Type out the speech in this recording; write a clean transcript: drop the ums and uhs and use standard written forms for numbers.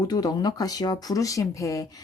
모두 넉넉하시어 부르신 배.